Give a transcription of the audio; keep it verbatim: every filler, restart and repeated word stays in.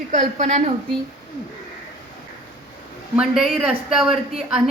कल्पना नव्हती. मंडळी, रस्त्यावरती अनेक.